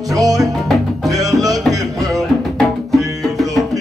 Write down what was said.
Joy, delicate world.